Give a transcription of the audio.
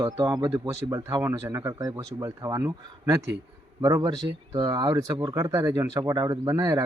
તો આ બધું પોસિબલ થવાનું છે, નકર કંઈ પોસિબલ થવાનું નથી. બરોબર છે? તો આવી રીતે સપોર્ટ કરતા રહેજો અને સપોર્ટ આવી રીતે બનાવી.